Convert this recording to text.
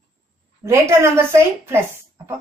Greater number sign plus. அப்போ.